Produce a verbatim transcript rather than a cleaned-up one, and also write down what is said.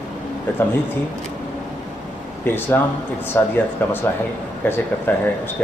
तमहीद थी कि इस्लाम इक़्तिसादियात का मसला हल कैसे करता है, उसके।